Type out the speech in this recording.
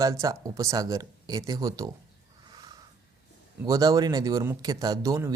बंगालचा उपसागर येथे होतो. गोदावरी नदीवर मुख्यतः दोन.